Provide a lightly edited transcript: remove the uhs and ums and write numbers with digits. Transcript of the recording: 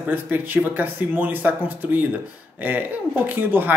Perspectiva que a Simone está construída. É um pouquinho do